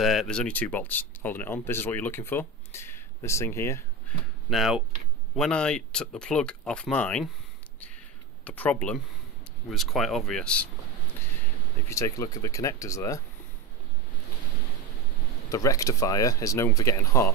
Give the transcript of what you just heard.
There's only two bolts holding it on. This is what you're looking for, this thing here. Now, when I took the plug off mine, the problem was quite obvious. If you take a look at the connectors there, the rectifier is known for getting hot.